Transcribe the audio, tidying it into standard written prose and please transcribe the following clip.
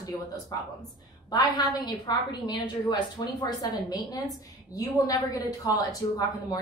To deal with those problems. By having a property manager who has 24/7 maintenance, you will never get a call at 2 o'clock in the morning.